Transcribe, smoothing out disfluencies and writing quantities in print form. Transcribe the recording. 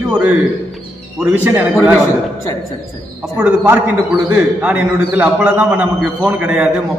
ஒரு விஷயம் எனக்கு வந்தது. சரி சரி சரி. அப்பொழுது பார்க்கின்ற பொழுது நான் என்னிடத்தில் அப்பொழுதுதான் நமக்கு போன் கிடையாது.